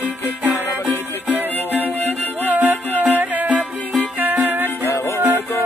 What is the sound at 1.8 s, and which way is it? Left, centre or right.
Music, left.